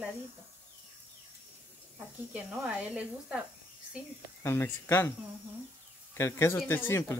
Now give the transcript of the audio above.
Ladito. Aquí que no, a él le gusta simple. Al mexicano. Que el queso esté simple.